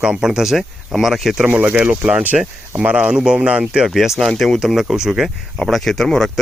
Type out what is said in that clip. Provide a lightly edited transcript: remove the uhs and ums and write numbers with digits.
કામ પણ થશે. અમારા ખેતરમાં લગાવેલો પ્લાન્ટ છે. અમારા અનુભવના અંતે, અભ્યાસના અંતે હું તમને કહું છું કે આપણા ખેતરમાં રક્ત.